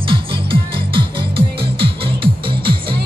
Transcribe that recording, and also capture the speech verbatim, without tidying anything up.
(no speech)